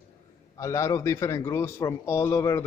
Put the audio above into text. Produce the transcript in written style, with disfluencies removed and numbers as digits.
A lot of different groups from all over